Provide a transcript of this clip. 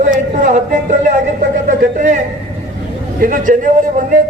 818ರಲ್ಲಿ ಆಗಿರ್ತಕ್ಕಂಥ ಘಟನೆ ಇದು. ಜನವರಿ 1ನೇ.